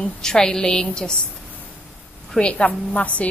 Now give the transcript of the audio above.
Trailing, just create that massive.